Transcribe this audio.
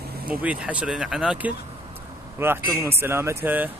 مبيد حشري للعناكب راح تضمن سلامتها.